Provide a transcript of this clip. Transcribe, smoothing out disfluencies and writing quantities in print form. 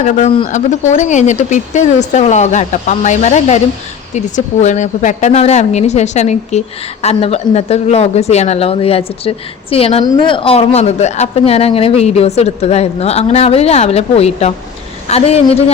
സ്വാഗതം. അപ്പോൾ ഇത് പൂരം കഴിഞ്ഞിട്ട് പിറ്റേ ദിവസത്തെ വ്ളോഗാട്ടോ. അപ്പം അമ്മായിമാരെല്ലാവരും തിരിച്ച് പോവാണ്. അപ്പോൾ പെട്ടെന്ന് അവർ ഇറങ്ങിയതിന് ശേഷമാണ് എനിക്ക് ഇന്നത്തെ ഒരു വ്ളോഗ് ചെയ്യണമല്ലോ എന്ന് വിചാരിച്ചിട്ട് ചെയ്യണമെന്ന് ഓർമ്മ വന്നത്. അപ്പം ഞാനങ്ങനെ വീഡിയോസ് എടുത്തതായിരുന്നു. അങ്ങനെ അവർ രാവിലെ പോയിട്ടോ. അത് കഴിഞ്ഞിട്ട്.